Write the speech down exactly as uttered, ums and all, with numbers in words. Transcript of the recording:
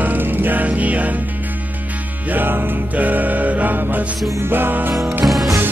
Nyanyian yang teramat sumbang.